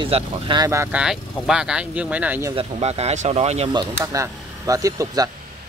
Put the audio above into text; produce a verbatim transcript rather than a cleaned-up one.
Giật khoảng hai ba cái, khoảng ba cái, riêng máy này anh em giật khoảng ba cái, sau đó anh em mở công tắc ra và tiếp tục giật.